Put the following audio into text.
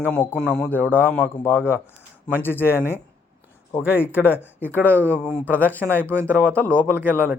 మొక్కున్నాము, దేవుడా మాకు బాగా మంచి చేయని. ఓకే, ఇక్కడ ప్రదక్షిణ అయిపోయిన తర్వాత లోపలికి వెళ్ళాలి.